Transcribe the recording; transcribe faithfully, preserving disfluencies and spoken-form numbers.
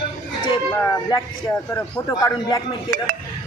तिचे ब्लॅक कर फोटो काढून ब्लॅकमेल केलं.